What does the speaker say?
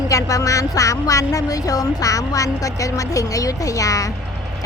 กันประมาณ3 วันท่านผู้ชม3 วันก็จะมาถึงอยุธยา